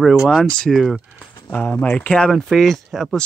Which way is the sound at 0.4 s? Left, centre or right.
Centre.